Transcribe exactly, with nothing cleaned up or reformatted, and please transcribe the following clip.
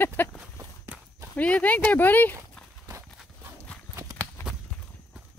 What do you think there, buddy?